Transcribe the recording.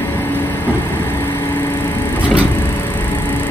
(no speech)